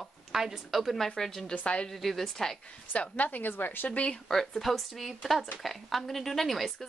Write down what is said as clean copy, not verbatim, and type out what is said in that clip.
I just opened my fridge and decided to do this tag. So nothing is where it should be or it's supposed to be, but that's okay. I'm gonna do it anyways because